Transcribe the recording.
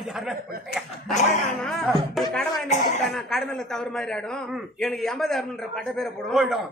நீ கடன் வாங்கி விட்டுட்டானா கடமையில தவறு மாதிரி ஆயிடும். எனக்கு யமதர்மன்ற பட்ட பேரை போடும்.